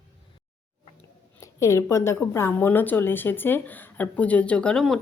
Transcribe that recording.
এরপর দেখো ব্রাহ্মণও চলে এসেছে আর পুজোর জোগাড়ও।